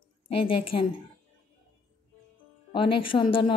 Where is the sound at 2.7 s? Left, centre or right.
Left.